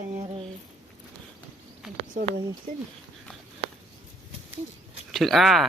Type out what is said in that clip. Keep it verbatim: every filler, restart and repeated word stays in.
છોડવા છે ને. ઠીક આ.